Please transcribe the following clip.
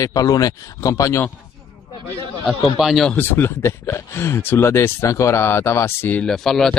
Il pallone al compagno sulla destra, ancora Tavassi, il fallo laterale.